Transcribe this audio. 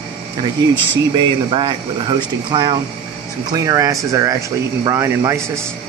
Got a huge sea bay in the back with a hosting clown. Some cleaner wrasses that are actually eating brine and mysis.